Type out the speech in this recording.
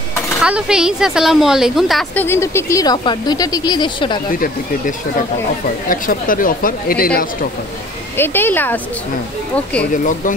Hello friends, আসসালামু আলাইকুম। তো আজকেও কিন্তু টিকলির অফার, দুইটা টিকলি 150 টাকা। দুইটা টিকলি 150 টাকা অফার, এক সপ্তাহের অফার, এটাই লাস্ট অফার। এটাই লাস্ট। হ্যাঁ, ওকে। ওই যে লকডাউন।